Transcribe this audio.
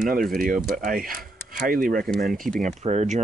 Another video, but I highly recommend keeping a prayer journal.